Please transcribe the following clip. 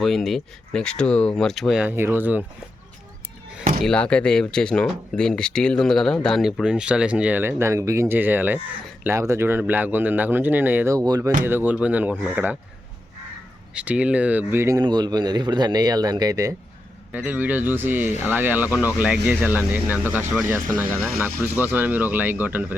పోయింది. నెక్స్ట్ మర్చిపోయా, ఈరోజు ఈ లాక్ అయితే చేసినాం. దీనికి స్టీల్ ఉంది కదా, దాన్ని ఇప్పుడు ఇన్స్టాలేషన్ చేయాలి, దానికి బిగించేసేయాలి. లేకపోతే చూడండి బ్లాక్ ఉంది. ఇందాక నుంచి నేను ఏదో కోల్పోయింది ఏదో కోల్పోయింది అనుకుంటున్నాను. అక్కడ స్టీల్ బీడింగ్ని కోల్పోయింది అది. ఇప్పుడు దాన్ని వేయాలి. దానికైతే అయితే వీడియో చూసి అలాగే వెళ్ళకుండా ఒక లైక్ చేసి వెళ్ళండి. నేను ఎంతో కష్టపడి చేస్తున్నా కదా, నా కృషి కోసమైనా మీరు ఒక లైక్ కొట్టండి.